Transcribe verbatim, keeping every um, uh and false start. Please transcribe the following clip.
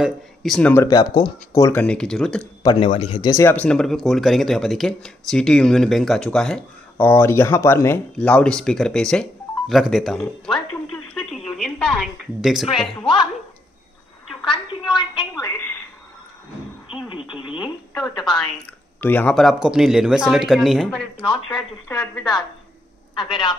इस नंबर पे आपको कॉल करने की ज़रूरत पड़ने वाली है। जैसे आप इस नंबर पे कॉल करेंगे तो यहाँ पर देखिए city union bank आ चुका है और यहाँ पर मैं लाउड स्पीकर पे इसे रख देता हूँ। Welcome to City Union Bank. देख सकते हैं। Press one to continue in English. Hindi के लिए दो दबाएं। तो यहाँ पर आपको अपनी लैंग्वेज सेलेक्ट करनी है। Number is not registered with us. अगर आप।